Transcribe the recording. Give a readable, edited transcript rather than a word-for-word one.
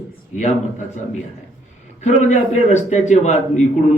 या मताचा मी आहे. खरं म्हणजे आपले रस्त्याचे वाद इकडून.